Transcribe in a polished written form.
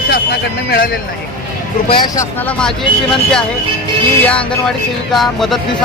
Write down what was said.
शासनाकडनं मिळालेलं नाही. कृपया शासनाला माझी एक विनंती आहे की या अंगणवाडी सेविका, मदतनीस.